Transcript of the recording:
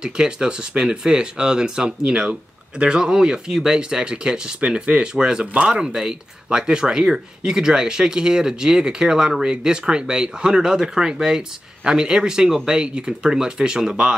To catch those suspended fish other than some, you know, there's only a few baits to actually catch suspended fish, whereas a bottom bait like this right here, you could drag a shakyhead, a jig, a Carolina rig, this crankbait, 100 other crankbaits. I mean, every single bait you can pretty much fish on the bottom.